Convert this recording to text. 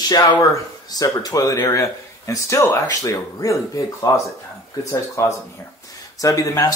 Shower, separate toilet area, and still actually a really big closet, good sized closet in here. So that'd be the master.